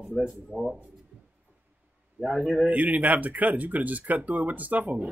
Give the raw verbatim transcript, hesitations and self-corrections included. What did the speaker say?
Bless his heart. Y'all hear that? You didn't even have to cut it. You could have just cut through it with the stuff on it.